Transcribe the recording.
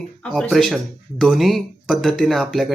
Operation दोन्ही पद्धतीने आपल्याकडे.